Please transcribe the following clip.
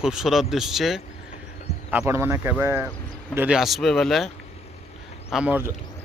ଖୁବସୁରତ ଦିଶୁଛେ। ଆପଣମାନେ କେବେ ଯଦି ଆସବେ ବେଲେ ଆମର୍।